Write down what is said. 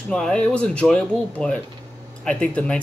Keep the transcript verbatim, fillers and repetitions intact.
You know, it was enjoyable, but I think the nineteen.